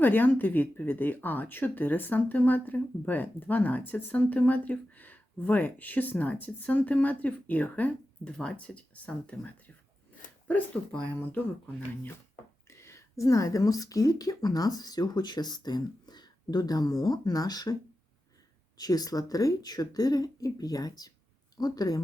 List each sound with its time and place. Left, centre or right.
0.0 s speech: left
11.3 s speech: left
12.6 s a woman's voice: left
18.8 s speech: left